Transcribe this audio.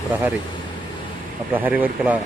ప్రహరీ. ఆ ప్రహరీ వరకు.